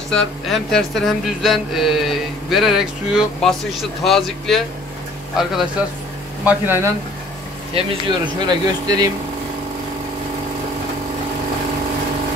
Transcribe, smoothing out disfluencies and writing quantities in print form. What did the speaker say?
Hem tersten hem düzden vererek suyu basınçlı, tazikli arkadaşlar makineyle temizliyoruz. Şöyle göstereyim.